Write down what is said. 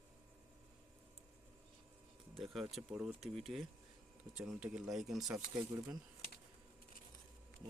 দেখা হচ্ছে পরবর্তী ভিডিওয়ে। তো চ্যানেলটাকে like and subscribe করবেন।